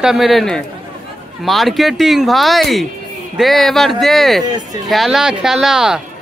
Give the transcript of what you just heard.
মেরে নে। মার্কেটিং ভাই, দে এবার দে, খেলা খেলা।